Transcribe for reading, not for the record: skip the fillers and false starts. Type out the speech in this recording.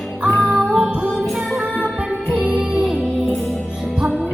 เอาพื้นนาเป็นที่ ทำ